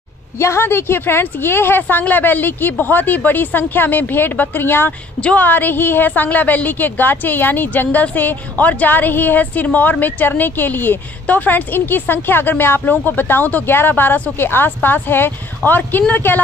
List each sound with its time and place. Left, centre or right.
0.4 s a woman's voice: left
5.2 s a woman's voice: left